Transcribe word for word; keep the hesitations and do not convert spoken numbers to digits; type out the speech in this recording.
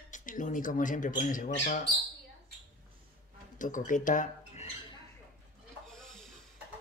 El único, como siempre, poniéndose guapa. Todo coqueta.